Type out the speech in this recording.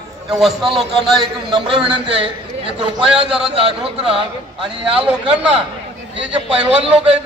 त्या वस्ता लोकांना एक नम्र विनंती आहे की कृपया जरा जागृत राहा आणि या लोकांना, हे जे पैलवान लोक आहेत.